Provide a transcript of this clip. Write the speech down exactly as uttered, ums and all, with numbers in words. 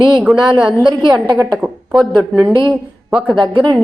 నీ గుణాలు అందరికీ అంటగట్టకు. పొద్దుటి నుండి ఒక దగ్గర.